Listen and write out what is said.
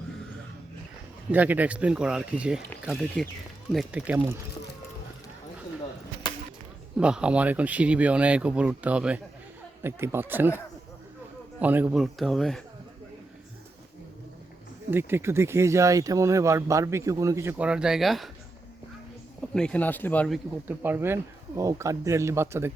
যাকে এটা এক্সপ্লেন করা আর কি, যে কাদেরকে দেখতে কেমন। বাহ, আমার এখন সিঁড়ি বেয়ে অনেক উপর উঠতে হবে, দেখতে পাচ্ছেন অনেক উপর উঠতে হবে। দেখতে একটু দেখিয়ে যায়, এটা মনে হয় বারবিকিউ কোনো কিছু করার জায়গা। আপনি এখানে আসলে বারবিকিউ করতে পারবেন। ও কাঠবিড়ালির বাচ্চা দেখতে।